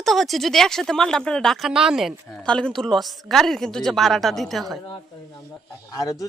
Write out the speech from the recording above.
তো হচ্ছে যদি একসাথে মালটা আপনারা ঢাকা না নেন তাহলে কিন্তু লস, গাড়ির কিন্তু যে ভাড়াটা দিতে হয়। আর।